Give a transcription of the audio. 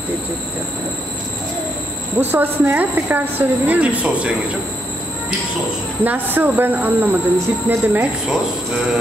Diyecekti. Bu sos ne? Tekrar söyleyebilir misin? Bu dip sos yengecim. Dip sos. Nasıl, ben anlamadım. Dip ne demek? Dip sos.